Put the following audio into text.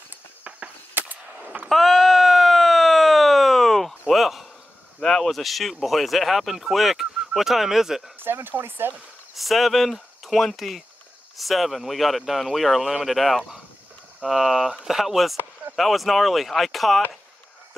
Oh! Well, that was a shoot, boys. It happened quick. What time is it? 7:27. 7:27. We got it done. We are limited out. That was gnarly. I caught